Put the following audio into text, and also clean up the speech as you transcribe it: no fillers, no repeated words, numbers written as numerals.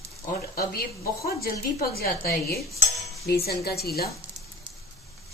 और अब ये बहुत जल्दी पक जाता है ये बेसन का चीला।